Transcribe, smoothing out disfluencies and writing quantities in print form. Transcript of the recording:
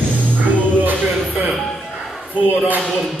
Pulled up in the family. Pulled off with a